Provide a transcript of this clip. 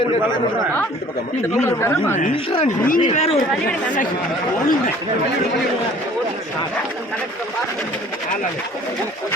நீங்க வேற ஒரு.